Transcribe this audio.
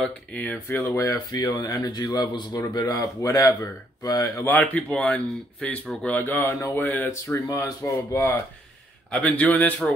And feel the way I feel and energy levels a little bit up, whatever. But a lot of people on Facebook were like, oh, no way, that's 3 months, blah, blah, blah. I've been doing this for a